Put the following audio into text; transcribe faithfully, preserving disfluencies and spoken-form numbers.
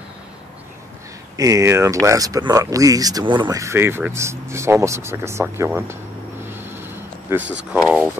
And last but not least, and one of my favorites, this almost looks like a succulent. This is called